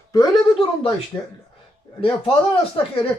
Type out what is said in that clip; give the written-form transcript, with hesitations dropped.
Böyle bir durumda işte levhalar arasındaki